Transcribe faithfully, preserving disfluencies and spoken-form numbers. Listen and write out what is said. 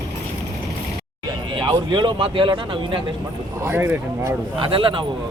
ಅವ್ರಿಗೆ ಹೇಳೋ ಮಾತು ಹೇಳೋಣ, ನಾವು ಇನಾಗ್ರೇಷನ್ ಮಾಡ್ಬಿಟ್ಟು ಅದೆಲ್ಲ ನಾವು.